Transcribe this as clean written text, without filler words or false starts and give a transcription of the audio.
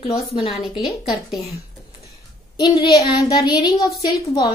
Clothes बनाने के लिए करते हैं। In the rearing of silk.